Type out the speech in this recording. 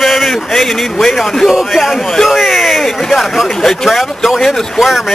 Baby. Hey, you need weight on this. You can do it! You got a fucking... Hey, Travis, don't hit a square, man.